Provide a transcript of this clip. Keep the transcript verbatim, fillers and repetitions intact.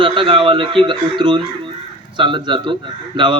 आता गाव आलं की उतरून चालत जातो गावा.